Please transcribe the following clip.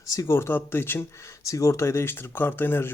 Sigorta attığı için sigortayı değiştirip kartı enerji.